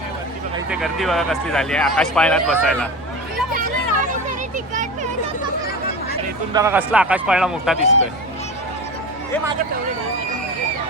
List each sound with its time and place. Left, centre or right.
0.5 s speech: centre
3.5 s a sound: right
6.5 s speech: centre